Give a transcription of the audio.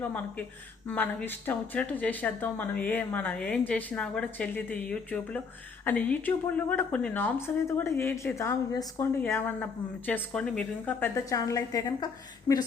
మనకి మనం ఇష్టం వచ్చినట్టు చేసేద్దాం, మనం ఏం చేసినా కూడా చెల్లిది యూట్యూబ్లో అని. యూట్యూబ్లో కూడా కొన్ని నామ్స్ అనేది కూడా ఏం లేదు, ఆమె చేసుకోండి, ఏమన్నా చేసుకోండి. మీరు ఇంకా పెద్ద ఛానల్ అయితే కనుక మీరు.